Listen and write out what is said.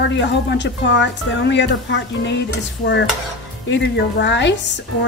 Already a whole bunch of pots. The only other pot you need is for either your rice or